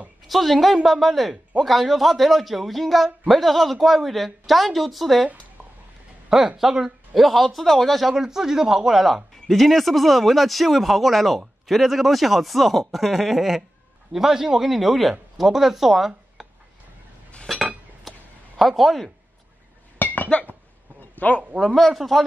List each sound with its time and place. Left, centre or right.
0.3 s speech: centre
6.2 s speech: centre
7.2 s speech: centre
8.1 s speech: centre
17.5 s cutlery: centre
18.1 s a sound: centre
18.6 s speech: centre
20.0 s clink: left
21.0 s a sound: left
21.7 s speech: centre